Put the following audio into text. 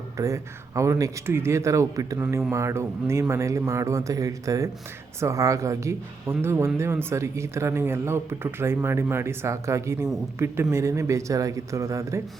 ಕೊಟ್ಟರೆ ಅವರು ನೆಕ್ಸ್ಟು ಇದೇ ಥರ ಉಪ್ಪಿಟ್ಟನ್ನು ನೀವು ಮಾಡು, ನೀನು ಮನೆಯಲ್ಲಿ ಮಾಡು ಅಂತ ಹೇಳ್ತಾರೆ. ಸೊ ಹಾಗಾಗಿ ಒಂದೇ ಒಂದು ಸರಿ ಈ ಥರ ನೀವು ಎಲ್ಲ ಉಪ್ಪಿಟ್ಟು ಟ್ರೈ ಮಾಡಿ ಮಾಡಿ ಸಾಕಾಗಿ ನೀವು ಉಪ್ಪಿಟ್ಟು ಮೇಲೇ ಬೇಜಾರಾಗಿತ್ತು ಅನ್ನೋದಾದರೆ.